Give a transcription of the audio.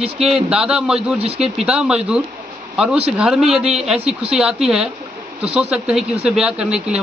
जिसके दादा मजदूर, जिसके पिता मजदूर, और उस घर में यदि ऐसी खुशी आती है तो सोच सकते हैं कि उसे ब्याह करने के लिए।